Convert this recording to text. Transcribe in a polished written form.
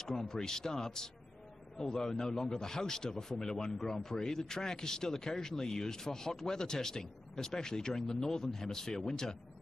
Grand Prix starts. Although no longer the host of a Formula One Grand Prix, the track is still occasionally used for hot weather testing, especially during the Northern Hemisphere winter.